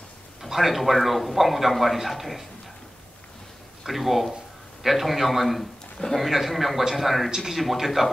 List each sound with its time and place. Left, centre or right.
0.5 s speech: centre
3.8 s speech: centre
7.2 s a man's voice: centre
7.8 s speech: centre